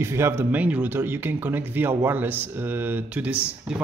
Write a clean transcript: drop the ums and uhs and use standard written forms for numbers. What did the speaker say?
If you have the main router, you can connect via wireless to this device.